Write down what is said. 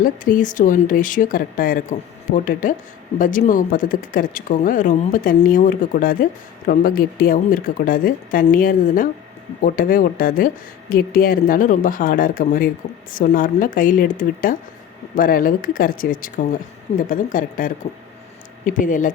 3:1 ratio கரெக்டாக இருக்கும். போட்டுட்டு பஜ்ஜி மாவு பதத்துக்கு கரைச்சிக்கோங்க. ரொம்ப தண்ணியாகவும் இருக்கக்கூடாது, ரொம்ப கெட்டியாகவும் இருக்கக்கூடாது. தண்ணியாக இருந்ததுன்னா ஒட்டவே ஒட்டாது, கெட்டியாக இருந்தாலும் ரொம்ப ஹார்டாக இருக்க மாதிரி இருக்கும். ஸோ நார்மலாக கையில் எடுத்து விட்டால் வர அளவுக்கு கரைச்சி வச்சுக்கோங்க. இந்த பதம் கரெக்டாக இருக்கும். இப்போ இது எல்லாத்தையும்